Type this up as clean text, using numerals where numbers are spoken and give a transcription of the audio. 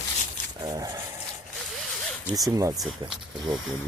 18 жовтня.